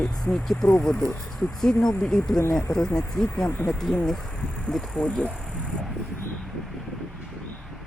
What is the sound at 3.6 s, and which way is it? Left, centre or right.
Speech, left.